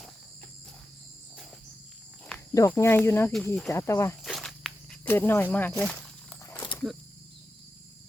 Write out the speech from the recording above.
ดอกใหญ่อยู่นะพี่ๆจ๋าแต่ว่า เกิดน้อยมากเลย